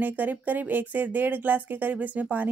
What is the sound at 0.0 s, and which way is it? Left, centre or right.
Speech, right.